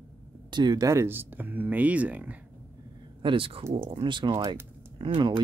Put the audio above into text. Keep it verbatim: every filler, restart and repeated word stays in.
Dude, that is amazing. That is cool. I'm just gonna like, I'm gonna leave.